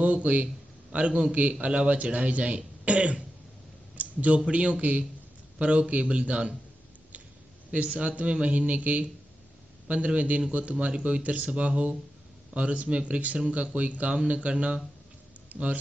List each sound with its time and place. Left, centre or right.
0.0 s a sound: right
0.9 s a man's voice: right
3.9 s a sound: right
4.5 s speech: right
7.7 s speech: right
15.5 s speech: right